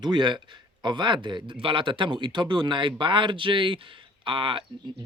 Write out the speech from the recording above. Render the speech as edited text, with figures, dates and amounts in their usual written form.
Owady 2 lata temu i to był najbardziej.